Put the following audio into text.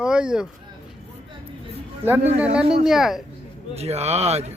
ওই যে ল্যান্ডিং নিয়ে, ল্যান্ডিং নিয়ে আয়। যা।